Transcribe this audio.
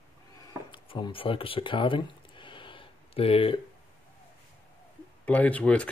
from Focuser Carving. They're blades worth